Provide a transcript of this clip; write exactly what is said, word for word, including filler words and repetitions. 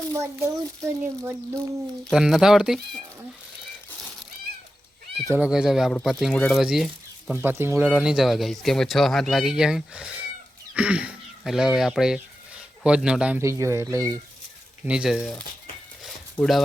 બધું તને બધું. તને નથી આવડતી? તો ચલો ગાઈઝ, હવે આપણે પતંગ ઉડાડવા જઈએ. પણ પતંગ ઉડાડવા નહીં જવાય ગાઈઝ, કેમ કે છ સાત વાગી ગયા છે. એટલે હવે આપણે ફોજનો ટાઈમ થઈ ગયો, એટલે નીચે ઉડાવવા.